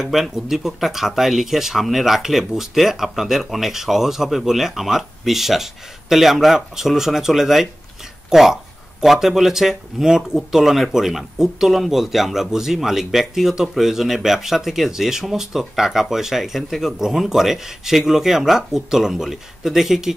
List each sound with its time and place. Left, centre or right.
0.0 s speech: centre